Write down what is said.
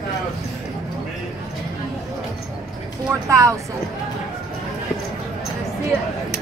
4,000. Let's see it.